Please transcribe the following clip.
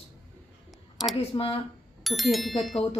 આ કેસમાં ટૂંકી હકીકત કહું તો.